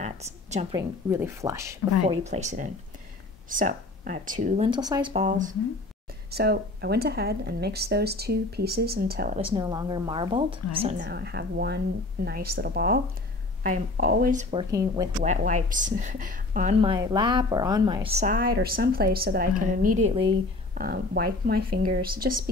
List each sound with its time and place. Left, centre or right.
0.0 s speech: right
2.2 s a woman's voice: right
6.3 s speech: right
9.4 s a woman's voice: centre
15.2 s a woman's voice: right
20.7 s a woman's voice: right